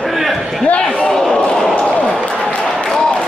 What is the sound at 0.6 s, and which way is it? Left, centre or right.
Slam, left.